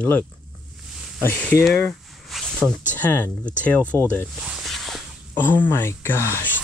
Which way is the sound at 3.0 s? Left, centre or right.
Left.